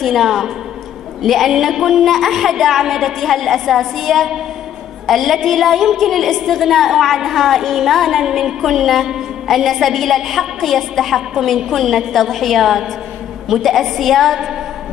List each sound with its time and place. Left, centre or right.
0.0 s a woman's voice: centre
8.2 s a woman's voice: centre